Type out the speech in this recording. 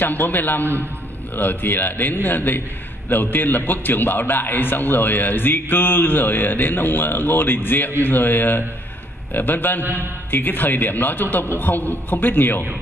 1945 rồi thì là đến đầu tiên là Quốc trưởng Bảo Đại, xong rồi di cư, rồi đến ông Ngô Đình Diệm, rồi vân vân. Thì cái thời điểm đó chúng tôi cũng không biết nhiều.